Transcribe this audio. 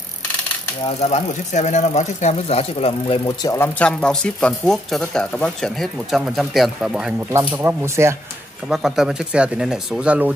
Giá bán của chiếc xe bên em đang bán chiếc xe với giá chỉ có là 11 triệu 500, bao ship toàn quốc cho tất cả các bác, chuyển hết 100% tiền và bảo hành 1 năm cho các bác mua xe. Các bác quan tâm đến chiếc xe thì liên hệ số Zalo.